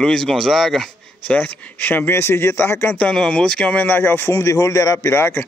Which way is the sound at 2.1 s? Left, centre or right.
Left.